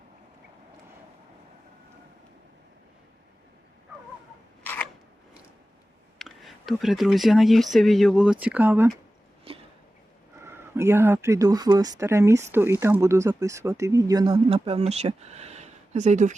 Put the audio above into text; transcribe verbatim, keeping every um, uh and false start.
Добре, друзі, я надіюсь, це відео було цікаве. Я прийду в старе місто і там буду записувати відео, напевно, ще зайду в